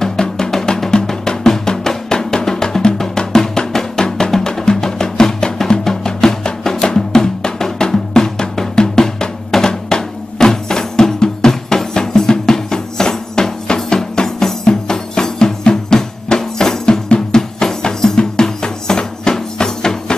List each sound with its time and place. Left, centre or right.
0.0 s drum: centre
17.1 s music: centre